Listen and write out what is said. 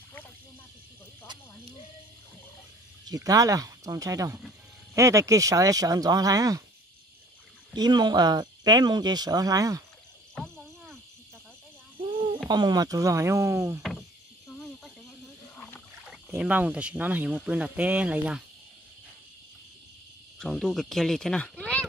Chỉ cá là con trai đâu. Ê, ta kia sợ sợ rõ lại á. Ít mông ở bé mông chỉ sợ lại á. Có mông mà chủ rồi ô. Thế bao mông ta sẽ nó là hiểu một bên là té lại ya. Trong tu cái kia li thế nào.